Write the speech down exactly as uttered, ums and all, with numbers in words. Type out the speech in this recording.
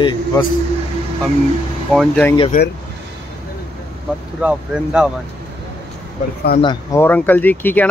बस हम पहुंच जाएंगे फिर मथुरा वृंदावन बरसाना। और अंकल जी की कहना।